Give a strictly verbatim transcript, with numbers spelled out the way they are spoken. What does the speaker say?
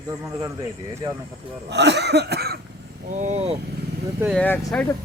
মনে করেন যে এটি, এটি অনেক ক্ষতি করো। ও, তো এক সাইডে।